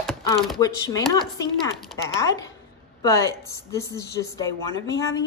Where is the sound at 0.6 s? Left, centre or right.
Centre.